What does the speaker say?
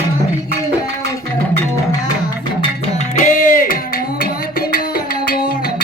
மாத்திக்குவேன் உசர போட ஆசை மச்சானே. நானும் மாத்தி மாலை போட.